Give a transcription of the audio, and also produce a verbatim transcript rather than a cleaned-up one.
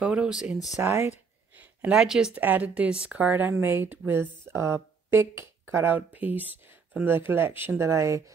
Photos inside. And I just added this card I made with a big cutout piece from the collection that I.